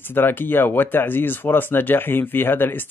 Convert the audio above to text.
الاستدراكية وتعزيز فرص نجاحهم في هذا.